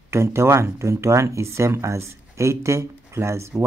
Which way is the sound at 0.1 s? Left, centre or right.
Right.